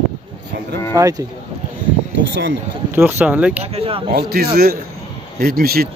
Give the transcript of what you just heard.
Ayting. 90. 90lik. 677.